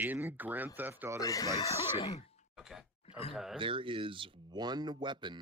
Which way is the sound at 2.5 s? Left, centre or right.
Centre.